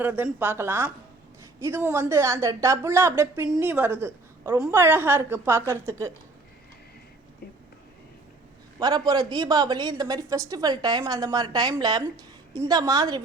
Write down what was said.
பண்ணுறதுன்னு பார்க்கலாம். இதுவும் வந்து அந்த டபுளாக அப்படியே பின்னி வருது. ரொம்ப அழகாக இருக்குது பார்க்குறதுக்கு. வரப்போகிற தீபாவளி இந்த மாதிரி ஃபெஸ்டிவல் டைம், அந்த மாதிரி டைமில் இந்த மாதிரி.